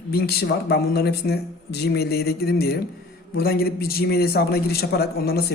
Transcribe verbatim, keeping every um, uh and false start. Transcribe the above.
bin kişi var. Ben bunların hepsini Gmail'de yedekledim diyelim. Buradan gelip bir Gmail hesabına giriş yaparak onları nasıl